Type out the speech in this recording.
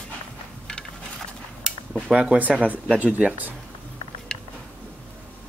Donc voilà à quoi sert la diode verte.